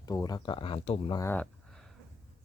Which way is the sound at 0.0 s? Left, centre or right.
Centre.